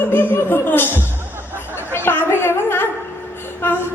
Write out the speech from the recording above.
ดีอยู่ ป๋าเป็นไงบ้างคะ